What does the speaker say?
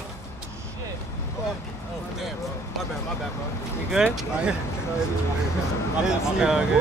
Shit. Oh, damn, bro. My bad, bro. You good? My bad, my bad. Yeah, good.